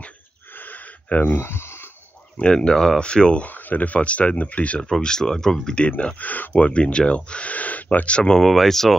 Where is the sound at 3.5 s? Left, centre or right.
Left.